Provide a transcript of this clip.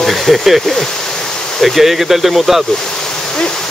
Es que ahí es que está el termostato.